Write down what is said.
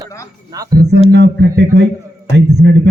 Prasanna ಕಟ್ಟೆಕೈ 5.